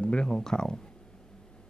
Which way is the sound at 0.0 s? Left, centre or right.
Left.